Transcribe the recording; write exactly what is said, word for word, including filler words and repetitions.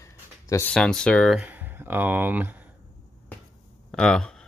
The sensor, um, oh.